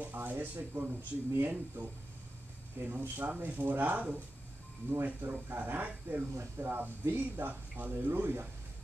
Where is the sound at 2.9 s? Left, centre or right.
Right.